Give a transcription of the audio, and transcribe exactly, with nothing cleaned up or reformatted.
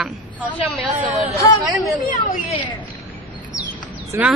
好像没有什么人，很妙耶。怎么样？